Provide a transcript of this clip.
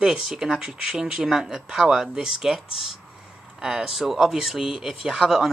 This, you can actually change the amount of power this gets. So obviously, if you have it on